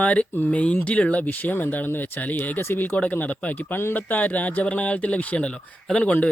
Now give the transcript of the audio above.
മെയിൻറ്റിലുള്ള വിഷയം എന്താണെന്ന് വെച്ചാൽ ഏക സിവിൽ കോഡൊക്കെ നടപ്പാക്കി പണ്ടത്തെ ആ രാജഭരണകാലത്തുള്ള വിഷയം ഉണ്ടല്ലോ, അതാണ്.